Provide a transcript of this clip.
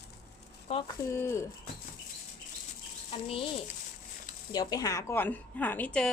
ก็คือ อันนี้ เดี๋ยวไปหาก่อน หาไม่เจอ